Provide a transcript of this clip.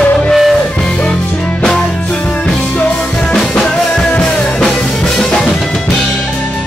Oczy patrzy, co na.